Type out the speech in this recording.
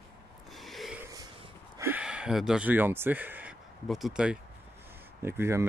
Do żyjących, bo tutaj, jak wiemy,